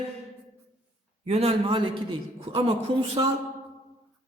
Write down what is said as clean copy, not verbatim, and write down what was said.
Yönelme hal eki değil. Ama kumsal.